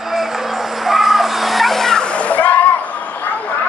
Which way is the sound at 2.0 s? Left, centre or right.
Left.